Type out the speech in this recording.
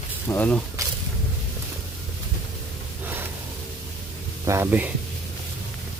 Ano? Grabe.